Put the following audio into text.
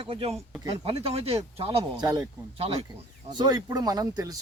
కొంచెం దాని ఫలితం అయితే చాలా బాగుంది. చాలా ఎక్కువ ఉంది. చాలా ఎక్కువ ఉంది. సో ఇప్పుడు మనం తెలుసు.